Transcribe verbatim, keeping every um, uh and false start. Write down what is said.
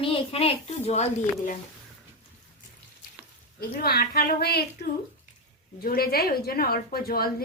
আমি এখানে একটু জল দিয়ে দিলাম। এগুলো আঠালো হয়ে একটু জড়ে যায়, ওই জন্য অল্প জল।